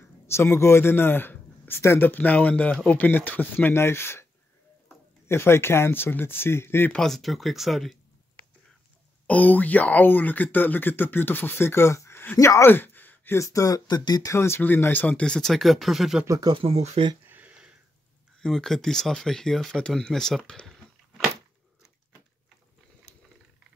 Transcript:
So I'm gonna go ahead and stand up now and open it with my knife if I can. So let's see. Let me pause it real quick, sorry. Oh yeah, look at the beautiful figure. Yeah, here's the detail is really nice on this. It's like a perfect replica of Mamufe. And we'll cut this off right here if I don't mess up.